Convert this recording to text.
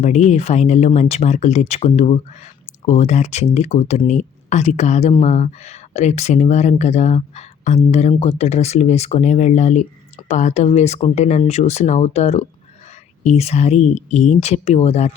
బడి ఫైనల్లో మంచి మార్కులు తెచ్చుకుందువు ఓదార్చింది కూతుర్ని. అది కాదమ్మా, రేపు శనివారం కదా, అందరం కొత్త డ్రెస్సులు వేసుకునే వెళ్ళాలి. పాతవి వేసుకుంటే నన్ను చూసి నవ్వుతారు. ఈసారి ఏం చెప్పి ఓదార్చాలో.